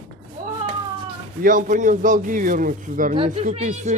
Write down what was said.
Я вам принес долги вернуть, сударыня, скупись.